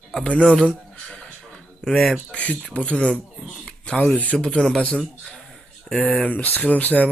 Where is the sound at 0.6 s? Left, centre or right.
Centre.